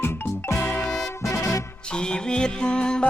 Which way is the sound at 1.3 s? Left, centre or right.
Left.